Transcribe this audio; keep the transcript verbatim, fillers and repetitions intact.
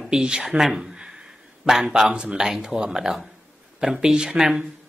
ពីរឆ្នាំបានព្រះអង្គសម្ដែងធម៌ម្ដងប្រាំពីរឆ្នាំ។